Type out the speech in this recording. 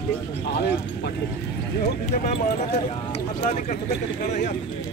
جے ہوندی تے میں ماں نا تینوں، اللہ دی قسم اے، تینوں کہنا سی۔